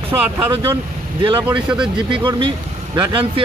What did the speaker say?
118 জন জেলা পরিষদের জিপি কর্মী ভ্যাকান্সি।